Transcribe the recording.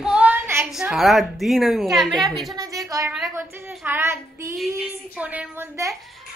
Phone একদম সারা দিন আমি মোবাইল ক্যামেরার পিছনে যে ক্যামেরা করছে সে সারা দিন ফোনের মধ্যে।